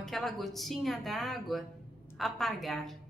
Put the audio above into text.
Aquela gotinha d'água apagar.